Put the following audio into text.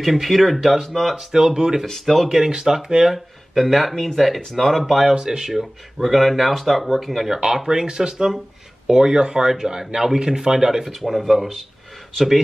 Computer does not still boot, if it's still getting stuck there, then that means that it's not a BIOS issue. We're going to now start working on your operating system or your hard drive. Now we can find out if it's one of those. So